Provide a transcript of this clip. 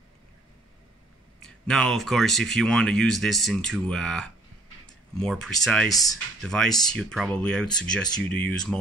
Now, of course, if you want to use this into a more precise device, I would suggest you to use